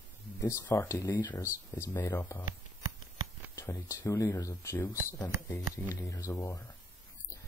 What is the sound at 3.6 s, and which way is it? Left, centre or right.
Speech, left.